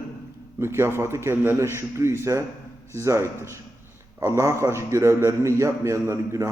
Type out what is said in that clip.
Mükafatı kendilerine, şükrü ise size aittir. Allah'a karşı görevlerini yapmayanların günahı.